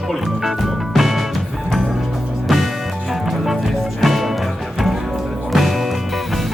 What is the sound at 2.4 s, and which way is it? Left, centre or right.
Music, centre.